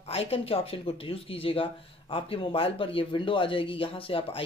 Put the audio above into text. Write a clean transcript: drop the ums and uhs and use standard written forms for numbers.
Icon के option को choose कीजिएगा। आपके मोबाइल पर ये विंडो आ जाएगी, यहाँ से आप।